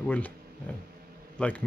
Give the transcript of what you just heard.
Well, like